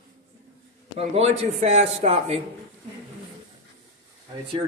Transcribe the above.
If I'm going too fast, stop me. It's your